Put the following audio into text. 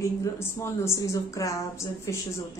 Small nurseries of crabs and fishes होते।